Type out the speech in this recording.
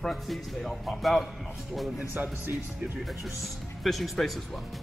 Front seats, they all pop out. You can all store them inside the seats. It gives you extra fishing space as well.